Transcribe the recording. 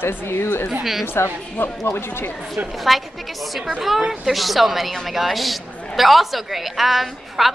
As you, as yourself, what would you choose? If I could pick a superpower, there's so many, oh my gosh. They're all so great. Probably.